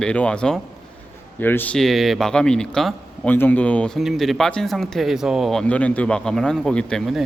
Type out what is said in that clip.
내려와서 10시에 마감이니까 어느 정도 손님들이 빠진 상태에서 언더랜드 마감을 하는 거기 때문에.